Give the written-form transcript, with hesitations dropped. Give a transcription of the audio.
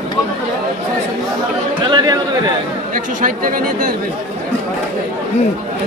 160 টাকা নিতে পারবেন।